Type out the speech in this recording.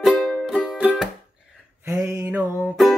Hey no.